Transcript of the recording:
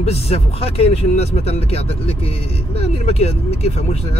بزاف. واخا كاين شي الناس مثلا اللي كيعطي اللي ما كيفهموش.